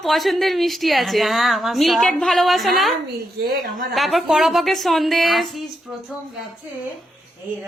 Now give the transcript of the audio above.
পছন্দের মিষ্টি আছে। হ্যাঁ, আমার মিল্ক কেক ভালোবাসো না? হ্যাঁ, মিল্ক কেক আমার। তারপর কড়াপাকের সন্দেশ। আশিস প্রথম গেছে এই।